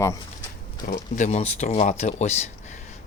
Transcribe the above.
Вам продемонструвати ось.